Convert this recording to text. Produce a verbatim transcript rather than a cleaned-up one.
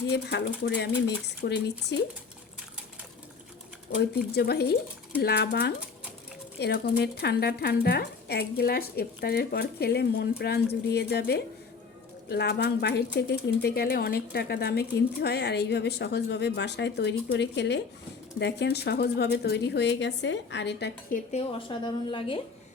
দিয়ে ভালো করে আমি মিক্স করে নিচ্ছি। ঐতিহ্যবাহী লাবাং এরকমের ঠান্ডা ঠান্ডা এক গ্লাস ইফতারের পর খেলে মন প্রাণ জুড়িয়ে যাবে। লাবাং বাহির থেকে কিনতে গেলে অনেক টাকা দামে কিনতে হয়, আর এইভাবে সহজভাবে বাসায় তৈরি করে খেলে দেখেন সহজভাবে তৈরি হয়ে গেছে, আর এটা খেতেও অসাধারণ লাগে।